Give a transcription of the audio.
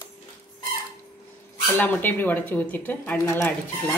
எல்லா முட்டையும் இப்படி உடச்சி ஊற்றிட்டு அது நல்லா அடிச்சுக்கலாம்.